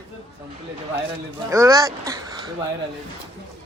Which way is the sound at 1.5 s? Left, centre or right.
Centre.